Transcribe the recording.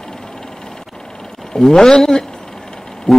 When we